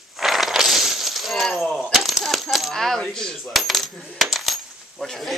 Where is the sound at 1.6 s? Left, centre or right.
Centre.